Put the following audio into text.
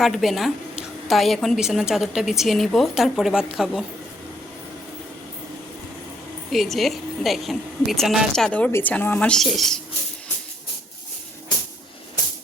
কাটবে না, তাই এখন বিছানার চাদরটা বিছিয়ে নিব, তারপরে ভাত খাবো। এই যে দেখেন, বিছানার চাদর বিছানো আমার শেষ।